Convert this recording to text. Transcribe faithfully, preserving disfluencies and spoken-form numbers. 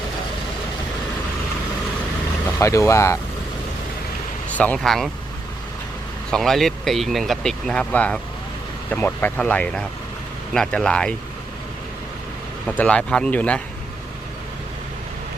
เราคอยดูว่า สองถัง สองร้อย ลิตรกับอีกหนึ่งกระติกนะครับว่า จะหมดไปเท่าไหร่นะครับ น่าจะหลาย น่าจะหลายพันอยู่นะ